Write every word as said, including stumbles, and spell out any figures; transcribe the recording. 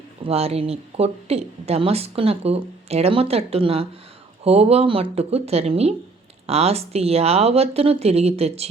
వారిని కొట్టి దమస్కునకు ఎడమ తట్టున హోబా మట్టుకు తరిమి ఆస్తి యావత్తును తిరిగి తెచ్చి.